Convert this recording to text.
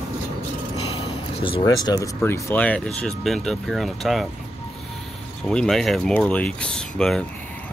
Because the rest of it's pretty flat. It's just bent up here on the top. So we may have more leaks, but